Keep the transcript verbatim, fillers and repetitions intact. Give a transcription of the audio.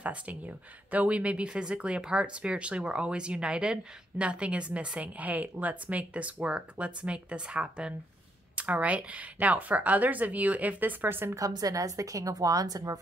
Manifesting you. Though we may be physically apart, spiritually we're always united. Nothing is missing. Hey, let's make this work. Let's make this happen. All right. Now, for others of you, if this person comes in as the King of Wands in reverse,